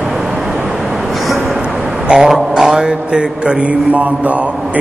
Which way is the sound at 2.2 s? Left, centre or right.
Centre.